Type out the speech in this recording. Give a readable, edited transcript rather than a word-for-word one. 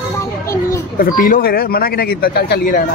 ते फिर P low फिर, मना कि'न्नै कीता? चल चलिए लैना।